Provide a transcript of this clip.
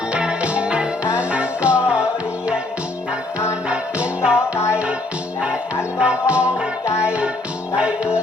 ฉันก็เรียนหัดอ่านหัดเขียนกอไก่แต่ฉันก็ข้องใจ ได้เกิด